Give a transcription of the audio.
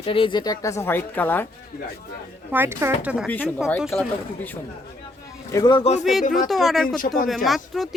এটার এই যেটা একটা আছে white colour, white কালারটা দেখেন খুবই সুন্দর, হোয়াইট কালারটা কত সুন্দর। খুবই সুন্দর। এগুলোর গজ থাকবে খুবই দ্রুত মাত্র অর্ডার করতে হবে, 350। মাত্র।